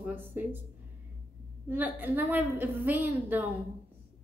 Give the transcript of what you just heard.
Vocês. Não, não é vendam.